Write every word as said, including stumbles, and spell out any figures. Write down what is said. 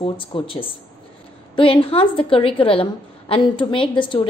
Sports coaches. To enhance the curriculum and to make the students